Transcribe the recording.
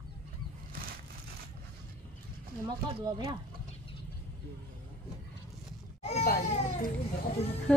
Nó có đùa với à?